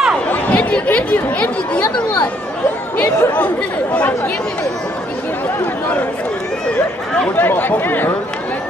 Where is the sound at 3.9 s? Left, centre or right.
Left.